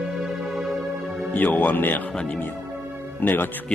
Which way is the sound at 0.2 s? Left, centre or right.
Centre.